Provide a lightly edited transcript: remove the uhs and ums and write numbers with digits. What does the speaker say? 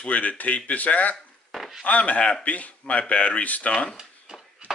Where the tape is at. I'm happy. My battery's done.